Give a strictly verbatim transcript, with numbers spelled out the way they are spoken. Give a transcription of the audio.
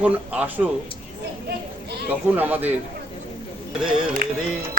যখন আসো তখন আমাদের রে রে রে।